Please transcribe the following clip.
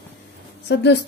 С одной